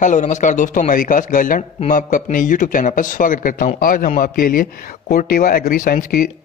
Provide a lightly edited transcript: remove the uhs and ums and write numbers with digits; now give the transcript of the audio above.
Hello नमस्कार दोस्तों, मैं विकास गायलैंड, मैं आपका अपने यूट्यूब चैनल पर स्वागत करता हूं। आज हम आपके लिए Corteva agree science की